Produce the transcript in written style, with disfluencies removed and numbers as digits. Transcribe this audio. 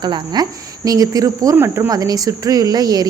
பார்க்கலாங்க. நீங்கள் திருப்பூர் மற்றும் அதனை சுற்றியுள்ள ஏரியா.